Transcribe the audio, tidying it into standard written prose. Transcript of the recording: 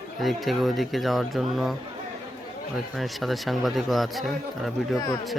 এদিক থেকে ওইদিকে যাওয়ার জন্য ওইখানে সাথে সাংবাদিকও আছে, তারা ভিডিও করছে।